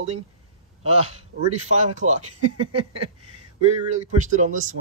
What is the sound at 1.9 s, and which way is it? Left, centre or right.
Speech, right.